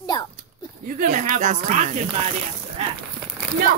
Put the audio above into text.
No. You're gonna have a rocking body after that. No.